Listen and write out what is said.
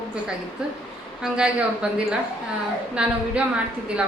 ಹೋಗ್ಬೇಕಾಗಿತ್ತು, ಹಾಗಾಗಿ ಅವ್ರು ಬಂದಿಲ್ಲ. ನಾನು ವಿಡಿಯೋ ಮಾಡ್ತಿದ್ದಿಲ್ಲ.